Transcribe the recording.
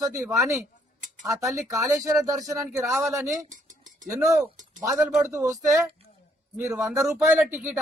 వాణి ఆ తల్లి కాళేశ్వర దర్శనానికి రావాలని ఎన్నో బాధలు పడుతూ వస్తే మీరు 100 రూపాయల టికెట్.